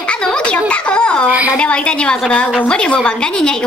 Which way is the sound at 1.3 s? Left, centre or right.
Right.